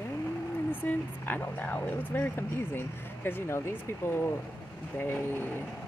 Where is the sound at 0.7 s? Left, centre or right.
Left.